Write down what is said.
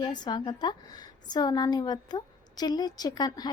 ಸ್ವಾಗತ. ಸೊ ನಾನಿವತ್ತು chilli chicken.